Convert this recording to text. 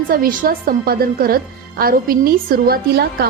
विश्वास संपादन करत आरोपींनी सुरुवातीला.